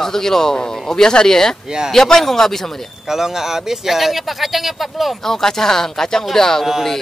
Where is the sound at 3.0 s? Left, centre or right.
Centre.